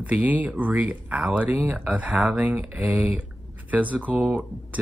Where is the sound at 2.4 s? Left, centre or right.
Centre.